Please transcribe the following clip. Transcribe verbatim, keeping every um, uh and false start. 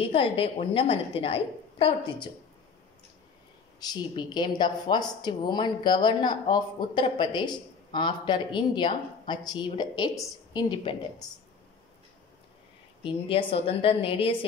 സ്ത്രീകളുടെ ഉന്നമനത്തിനായി പ്രവർത്തിച്ചു. She became the first woman governor of Uttar Pradesh after India achieved its independence. India സ്വതന്ത്രം നേടിയ.